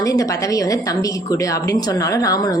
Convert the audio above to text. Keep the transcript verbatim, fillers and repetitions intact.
வந்து இந்த பதவியை வந்து தம்பிக்கு கொடு அப்படின்னு சொன்னாலும் ராமன்.